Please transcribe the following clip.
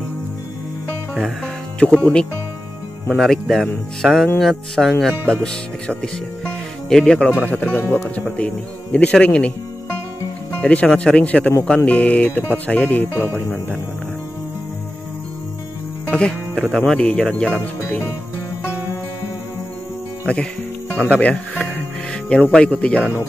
Nah, cukup unik, menarik, dan sangat-sangat bagus, eksotis ya. Jadi dia kalau merasa terganggu akan seperti ini. Jadi sering ini. Jadi sangat sering saya temukan di tempat saya di Pulau Kalimantan, kawan-kawan. Oke, terutama di jalan-jalan seperti ini. Oke, mantap ya. Jangan lupa ikuti jalan.